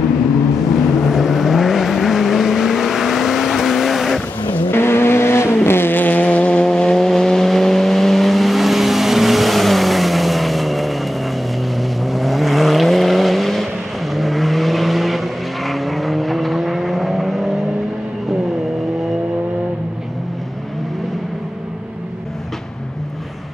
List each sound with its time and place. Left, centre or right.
1.0 s vehicle: centre
4.5 s vehicle: left
6.6 s vehicle: centre